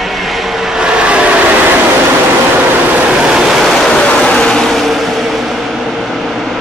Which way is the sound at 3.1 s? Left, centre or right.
Centre.